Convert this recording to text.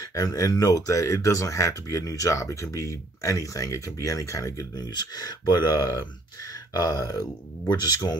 And note that it doesn't have to be a new job. It can be anything. It can be any kind of good news. But we're just going